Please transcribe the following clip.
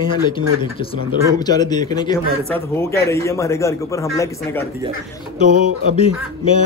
हैं, लेकिन वो देख किस तरह अंदर वो बेचारे देख रहे हैं कि हमारे साथ हो क्या रही है, हमारे घर के ऊपर हमला किसने कर दिया। तो अभी मैं।